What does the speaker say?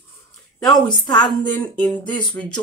Notwithstanding in this, rejoice.